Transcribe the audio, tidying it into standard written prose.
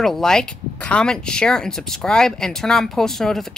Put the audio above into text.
To like, comment, share, and subscribe, and turn on post notifications.